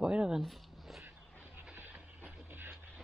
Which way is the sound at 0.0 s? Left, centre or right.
Centre.